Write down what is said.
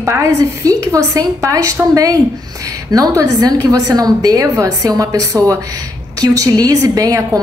Paz e fique você em paz também. Não estou dizendo que você não deva ser uma pessoa que utilize bem a